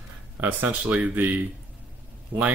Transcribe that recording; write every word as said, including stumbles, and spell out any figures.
Essentially the length.